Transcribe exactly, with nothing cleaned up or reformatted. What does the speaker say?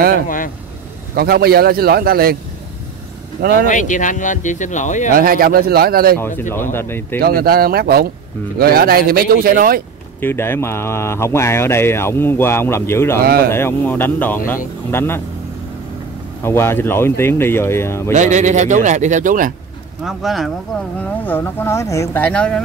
À. Còn không bây giờ lên xin lỗi người ta liền. Nó nói, mấy chị Thanh lên chị xin lỗi. Rồi hai chồng lên xin lỗi người ta đi. Thôi xin lỗi người ta đi tiếng cho người ta mát bụng. Ừ. Rồi ở đây thì mấy chú sẽ nói. Chứ để mà không có ai ở đây, ổng qua ổng làm dữ rồi, à. Ổng có thể ổng đánh đòn đó, ổng đánh đó. Hôm qua xin lỗi một tiếng đi rồi bây giờ đi đi, đi theo chú nè, đi theo chú nè. Không có nào nó có nói rồi, nó có nói thiệt tại nó.